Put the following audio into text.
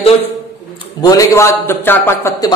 दोस्त बोने के बाद जब 4-5 पत्ते।